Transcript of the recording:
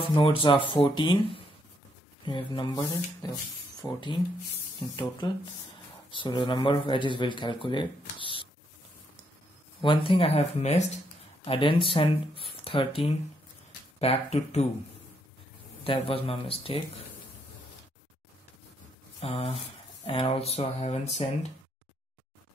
Nodes are 14. We have numbered it, there are 14 in total. So the number of edges will calculate. One thing I have missed, I didn't send 13 back to 2. That was my mistake. And also I haven't sent